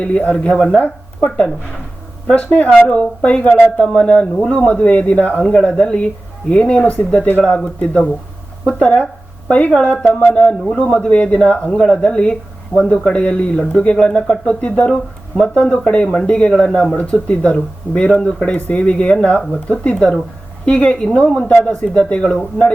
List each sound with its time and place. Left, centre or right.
0.0 s speech: left
2.3 s speech: left